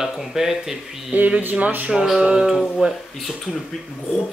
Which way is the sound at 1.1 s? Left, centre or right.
Right.